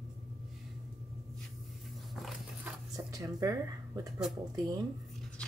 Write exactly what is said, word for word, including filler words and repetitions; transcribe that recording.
September with the purple theme.